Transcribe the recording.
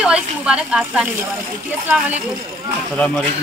और इस मुबारक आस्ताने मुबारक। जी अस्सलाम वालेकुम। अस्सलाम वालेकुम।